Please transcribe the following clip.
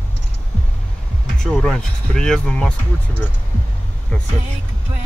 Ну что, Уранчик, с приездом в Москву тебя, красавчик.